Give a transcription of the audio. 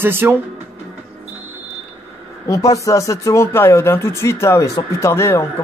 Session. On passe à cette seconde période, hein, tout de suite. Ah oui, sans plus tarder, on